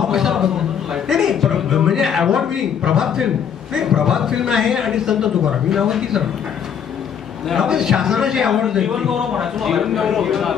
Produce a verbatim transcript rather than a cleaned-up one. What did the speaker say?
कशाला बदलणार? नाही नाही प्र- म्हणजे अवॉर्ड विनिंग प्रभात फिल्म नाही, प्रभात फिल्म आहे आणि संत तुकाराम ही नावं तीच राहणार. आपण शासनाचे अवॉर्ड जीवन गौरव म्हणायचो ना. जीवन गौरव.